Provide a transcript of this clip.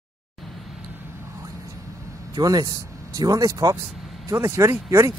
Do you want this? Do you want this, Pops? Do you want this? You ready? You ready?